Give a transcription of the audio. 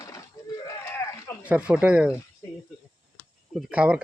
Sir photo cover.